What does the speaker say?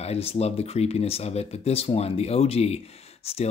I just love the creepiness of it. But this one, the OG, still